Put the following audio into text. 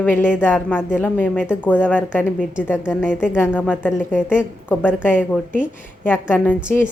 వెళ్ళే దారి మధ్యలో మేమైతే గోదావరిఖని బ్రిడ్జి దగ్గరనైతే గంగమ్మ తల్లికి అయితే కొబ్బరికాయ కొట్టి అక్కడ నుంచి.